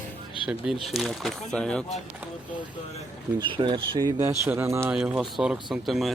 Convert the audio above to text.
Ще більший, як ось цей от. Він ширший йде, ширина його 40 см.